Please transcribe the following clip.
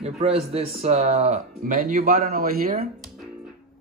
You press this menu button over here.